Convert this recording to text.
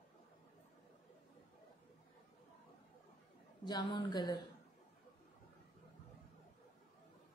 Jamun colour.